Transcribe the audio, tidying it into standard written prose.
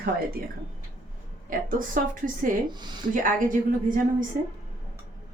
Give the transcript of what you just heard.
খাওয়াই দিই এখন। এত সফট হয়েছে, ওই যে আগে যেগুলো ভেজানো হয়েছে।